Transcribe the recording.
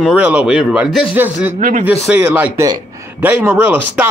Morrell over everybody. Just let me just say it like that. Dave Morrell will stop.